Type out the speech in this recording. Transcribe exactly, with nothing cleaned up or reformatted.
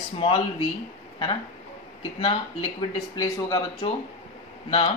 Small we, है ना, कितना लिक्विड डिस्प्लेस होगा बच्चों ना।